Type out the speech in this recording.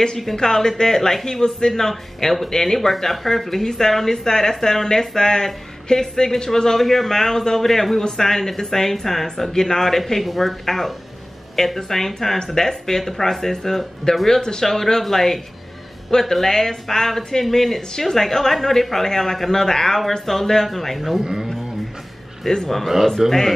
You can call it that. Like he was sitting on, and it worked out perfectly. He sat on this side, I sat on that side. His signature was over here, mine was over there, and we were signing at the same time. So getting all that paperwork out at the same time. So that sped the process up. The realtor showed up like, what, the last 5 or 10 minutes. She was like, oh, I know they probably have like another hour or so left. I'm like, nope. This woman was fast.